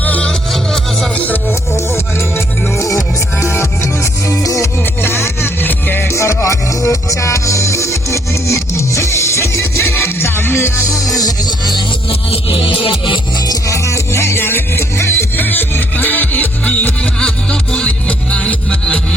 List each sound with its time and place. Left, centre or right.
0.0 s music: left
2.7 s music: left
4.3 s music: left
5.0 s music: left
6.1 s music: left
9.9 s music: left
13.5 s music: left
15.4 s music: left
17.2 s music: centre